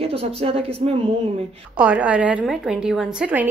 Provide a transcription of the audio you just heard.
है, तो सबसे ज़्यादा किसमें? मूंग में, और अरहर में 21 से 20।